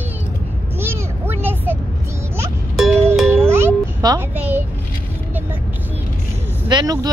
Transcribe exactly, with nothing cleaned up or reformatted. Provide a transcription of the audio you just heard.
Lin unë se dile, Po? Edhe në makinë. Dhe nuk duhet.